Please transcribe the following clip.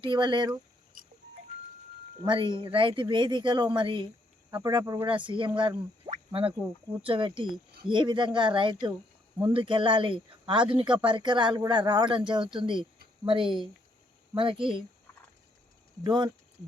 ఇవ్వలేరు. మరి రైతు వేదికలో మరి అప్పుడప్పుడు కూడా సీఎం గారు మనకు కూర్చోబెట్టి ఏ విధంగా రైతు ముందుకెళ్ళాలి, ఆధునిక పరికరాలు కూడా రావడం జరుగుతుంది. మరి మనకి.